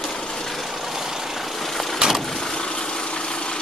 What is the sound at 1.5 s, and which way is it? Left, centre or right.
Vehicle, centre.